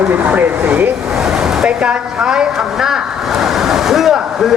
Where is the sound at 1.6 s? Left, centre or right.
Centre.